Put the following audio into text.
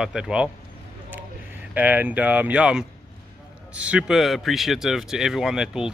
Out that well. And yeah, I'm super appreciative to everyone that pulled.